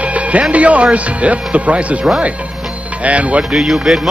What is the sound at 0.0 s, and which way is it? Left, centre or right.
Speech, right.